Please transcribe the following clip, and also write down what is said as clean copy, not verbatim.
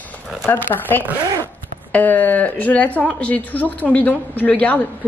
Hop, parfait. Jonathan, j'ai toujours ton bidon, je le garde.